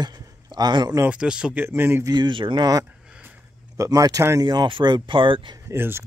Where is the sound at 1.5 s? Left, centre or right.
Right.